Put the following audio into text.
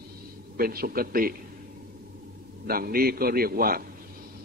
เป็นสุคติ ดังนี้ก็เรียกว่า